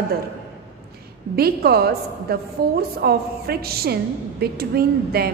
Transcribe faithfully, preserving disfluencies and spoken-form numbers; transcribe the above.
Other because the force of friction between them.